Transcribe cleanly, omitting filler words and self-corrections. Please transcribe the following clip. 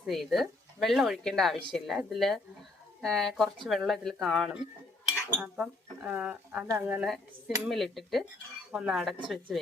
ചെയ്ത് വെള്ളം ഒഴിക്കേണ്ട ആവശ്യമില്ല. ഇതിൽ കുറച്ച് വെള്ളം ഇതിൽ കാണും. അപ്പം അതങ്ങനെ സിമ്മിലിട്ടിട്ട് ഒന്ന് അടച്ച് വെച്ച്.